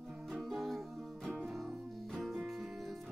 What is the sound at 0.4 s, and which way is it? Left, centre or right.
Music, centre.